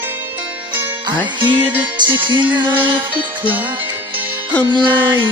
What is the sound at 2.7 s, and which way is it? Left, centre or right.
Music, right.